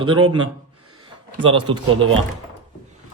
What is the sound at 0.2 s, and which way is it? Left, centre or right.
Speech, right.